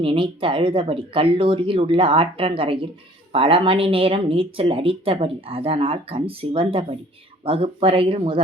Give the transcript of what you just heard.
நினைத்து அழுதபடி, கல்லூரியில் உள்ள ஆற்றங்கரையில் பல மணி நேரம் நீச்சல் அடித்தபடி, அதனால் கண் சிவந்தபடி, வகுப்பறையில்.